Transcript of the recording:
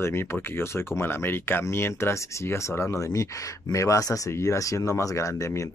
De mí porque yo soy como el América. Mientras sigas hablando de mí, me vas a seguir haciendo más grande.